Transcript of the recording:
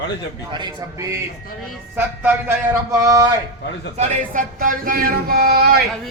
26.5, 26, 27,000 रुपये, 27,500 रुपये.